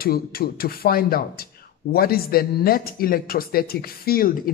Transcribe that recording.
to find out what is the net electrostatic field.